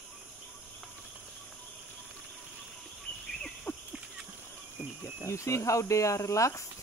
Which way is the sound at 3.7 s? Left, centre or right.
Left.